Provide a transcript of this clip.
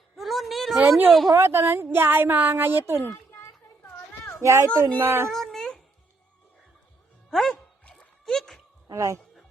ดูรุ่นนี้ เห็นอยู่เพราะว่าตอนนั้นยายมาไงยายตุ่น ยายตุ่นมา ดูรุ่นนี้ เฮ้ย กิ๊ก อะไร